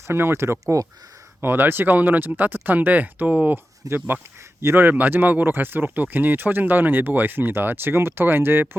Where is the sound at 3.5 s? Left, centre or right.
Right.